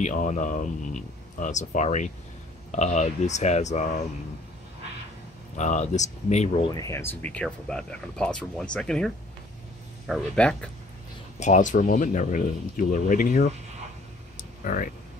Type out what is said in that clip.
On Safari. This may roll in your hands, so be careful about that. I'm going to pause for 1 second here. All right, we're back. Pause for a moment. Now we're going to do a little writing here. All right.